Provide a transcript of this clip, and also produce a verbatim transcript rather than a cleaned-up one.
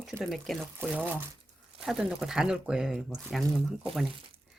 고추도 몇 개 넣고요. 파도 넣고 다 넣을 거예요. 이거 양념 한꺼번에.